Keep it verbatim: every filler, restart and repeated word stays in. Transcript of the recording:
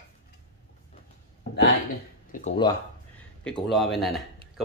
Đây, cái, cái củ loa, cái củ loa bên này nè.